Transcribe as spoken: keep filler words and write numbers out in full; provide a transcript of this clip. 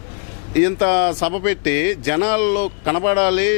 ఇంత సభ పెట్టి జనాల్లో కనబడాలి.